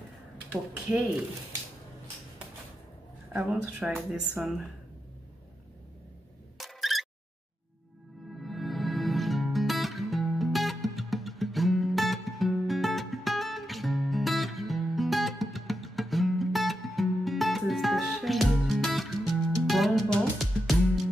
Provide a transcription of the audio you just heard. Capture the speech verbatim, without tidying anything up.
Okay, I want to try this one. This is the shade Bonbon.